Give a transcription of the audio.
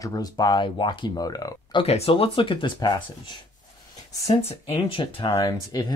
Algebras by Wakimoto. Okay, so let's look at this passage. Since ancient times, it